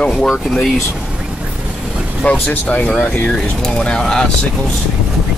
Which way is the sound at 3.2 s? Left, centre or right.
Centre.